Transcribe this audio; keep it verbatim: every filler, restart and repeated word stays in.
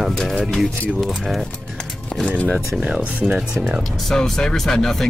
Not bad, U T little hat. And then nothing else, nothing else. So Savers had nothing.